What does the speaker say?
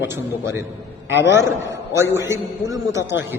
পছন্দ করেন। আবার ওয়ায়ুহিব্বুল মুতাতাহহিরিন।